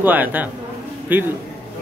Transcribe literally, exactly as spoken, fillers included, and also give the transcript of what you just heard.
को आया था फिर।